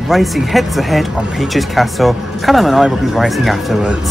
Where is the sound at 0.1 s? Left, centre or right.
Centre.